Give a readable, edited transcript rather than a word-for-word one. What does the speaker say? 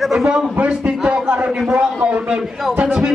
Imo ang verse dito karon imo ang kaunon. Judgment.